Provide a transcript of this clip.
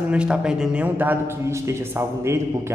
Não está perdendo nenhum dado que esteja salvo nele, porque